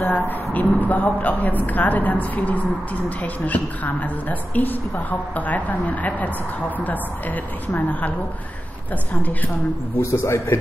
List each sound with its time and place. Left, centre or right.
0.0 s a woman's voice: left
9.1 s a woman's voice: left
9.9 s a man's voice: left